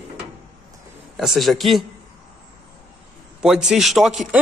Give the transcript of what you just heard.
Essas daqui pode ser estoque.